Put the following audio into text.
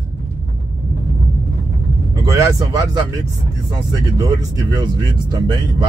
No Goiás são vários amigos que são seguidores, que vê os vídeos também.